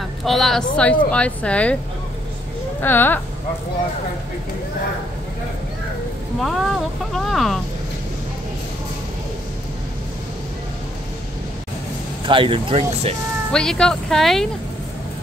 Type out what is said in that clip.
Oh, that is so spicy. Yeah. Wow, look at that. Caden drinks it. What you got, Kane?